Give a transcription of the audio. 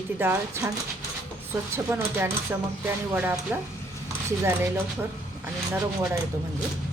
ती डाळ छान स्वच्छ पण होते आणि चमकते आणि वडा आपला शिजायला लवकर आणि नरम वडा येतो म्हणजे.